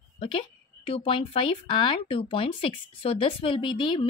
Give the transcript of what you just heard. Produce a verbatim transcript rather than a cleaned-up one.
Okay, two point five and two point six. So this will be the